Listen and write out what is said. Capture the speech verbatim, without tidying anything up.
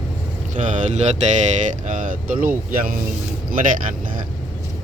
ก็เหลือแต่ตัวลูกยังไม่ได้อัดนะฮะ